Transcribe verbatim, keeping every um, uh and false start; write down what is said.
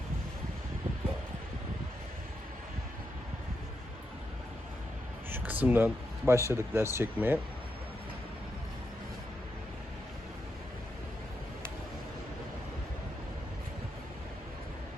Şu kısımdan başladık ders çekmeye.